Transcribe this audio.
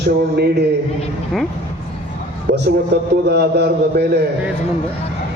ನೀಡಿ ಬಸವ ತತ್ವದ ಆಧಾರದ ಮೇಲೆ. ಮುಂದೆ.